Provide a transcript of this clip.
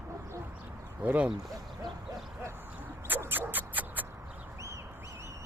Baran.